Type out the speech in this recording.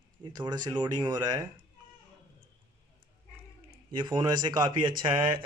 ये थोड़ा सी लोडिंग हो रहा है। ये फ़ोन वैसे काफ़ी अच्छा है।